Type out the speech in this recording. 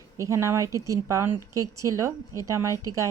এখানে আমার একটি 3 পাউন্ড কেক ছিল, এটা আমার একটি গায়ে।